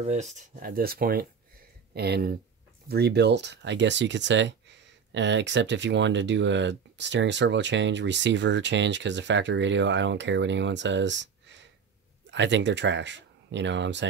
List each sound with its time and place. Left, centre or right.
0.0 s speech: right